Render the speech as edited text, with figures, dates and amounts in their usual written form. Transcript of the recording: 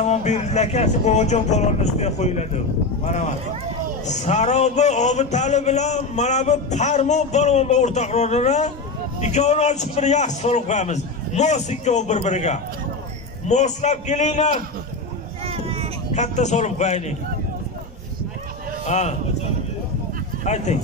Berildi aka, shu Bobojon polvonni ustiga qo'yiladi. Marhamat. Sarobi Obitali bilan mana bu Parmon polvon o'rtoqlarini ikkovini olib chiqib bir yaxshi solib qo'yamiz. Mos ikkovi bir-biriga. Moslab kelinglar. Katta solib qo'yaylik. Ha. Ayting.